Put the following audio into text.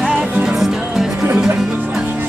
Stores.